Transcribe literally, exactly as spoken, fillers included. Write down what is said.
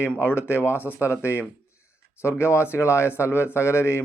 അവിടുത്തെ വാസസ്ഥലത്തെയും സ്വർഗവാസികളായ സർവ സകലരെയും.